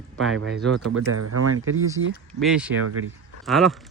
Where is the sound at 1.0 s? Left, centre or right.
Right.